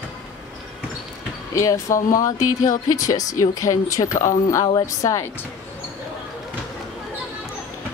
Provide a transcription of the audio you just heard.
Yeah, for more detailed pictures, you can check on our website.